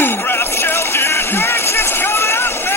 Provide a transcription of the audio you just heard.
Crab shell, dude. Your shit's coming up, man.